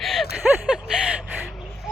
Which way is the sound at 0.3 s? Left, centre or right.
Centre.